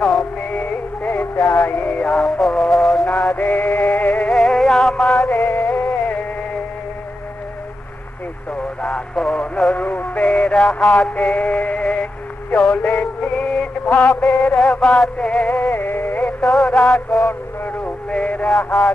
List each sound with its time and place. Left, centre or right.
0.0 s music: centre
2.0 s music: centre
3.1 s music: centre
4.3 s music: centre
5.3 s music: left
8.8 s radio: centre
9.8 s synthetic singing: left
12.4 s music: left
14.2 s music: centre
15.5 s music: left
16.3 s music: centre
17.3 s music: left
18.1 s synthetic singing: centre